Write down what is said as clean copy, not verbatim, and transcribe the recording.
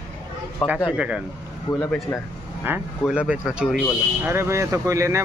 पक्का? कोयला बेचना है। हैं? कोयला बेचना चोरी वाला। अरे भैया तो कोई लेने।